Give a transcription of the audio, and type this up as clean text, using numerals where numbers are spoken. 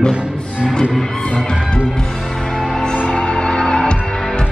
拢是过十月。